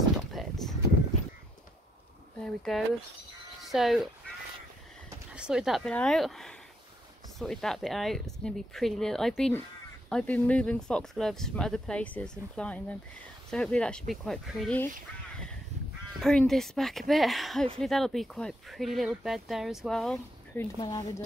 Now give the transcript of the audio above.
Stop it. There we go. So I've sorted that bit out. Sorted that bit out. It's going to be pretty little. I've been moving foxgloves from other places and planting them, so hopefully that should be quite pretty. Pruned this back a bit. Hopefully that'll be quite pretty little bed there as well. Pruned my lavender.